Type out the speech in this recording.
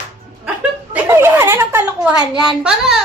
Ano yan? Anong kalokohan yan? Para.